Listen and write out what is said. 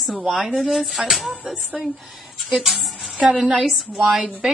And wide it is. I love this thing. It's got a nice wide base.